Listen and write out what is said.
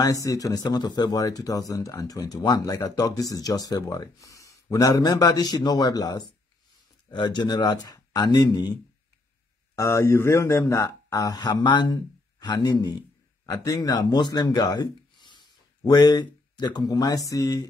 I see 27th of February 2021. Like I talk, this is just February. Wuna remember this shit no wipe lass, General Anini, yi real name na Haman Hanini. I think na Muslim guy wey dem kumkumaisi